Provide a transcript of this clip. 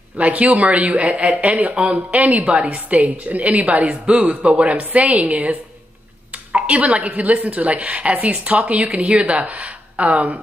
Like, he'll murder you on anybody's stage, in anybody's booth. But what I'm saying is, even like if you listen to it, like as he's talking, you can hear the